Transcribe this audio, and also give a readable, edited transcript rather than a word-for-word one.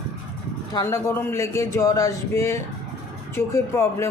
ঠান্ডা গরম লেগে জ্বর আসবে, চোখের প্রবলেম।